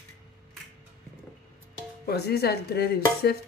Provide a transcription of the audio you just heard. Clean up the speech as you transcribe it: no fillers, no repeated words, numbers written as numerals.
وعزيزه على الدراري بزاف.